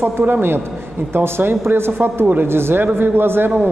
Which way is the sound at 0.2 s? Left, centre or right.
Right.